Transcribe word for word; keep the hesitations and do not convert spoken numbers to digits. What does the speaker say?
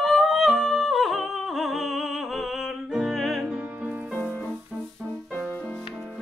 Amen.